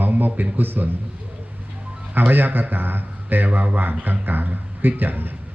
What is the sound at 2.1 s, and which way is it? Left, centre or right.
A man's voice, right.